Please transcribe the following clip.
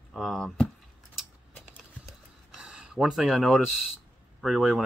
One thing I noticed right away when